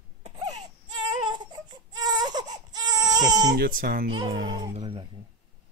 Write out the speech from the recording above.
Sta singhiozzando dalle lacrime.